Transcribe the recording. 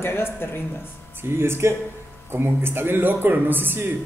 Que hagas te rindas. Sí, es que como que está bien loco, no sé si.